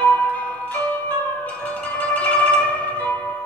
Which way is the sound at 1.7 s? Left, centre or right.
Left.